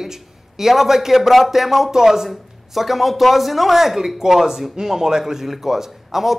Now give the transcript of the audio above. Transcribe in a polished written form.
E ela vai quebrar até maltose. Só que a maltose não é glicose, uma molécula de glicose. A maltose